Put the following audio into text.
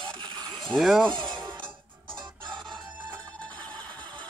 Yeah.